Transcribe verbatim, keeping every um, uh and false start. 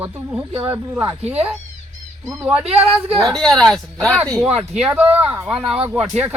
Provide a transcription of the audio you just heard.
તું શું કહેવાય પેલું રાખીએ, પેલું દોડિયા રાસ કે? દોડિયા રાસ અલા, રાતી. ગોઠિયા તો આવા ને આવા ગોઠિયા.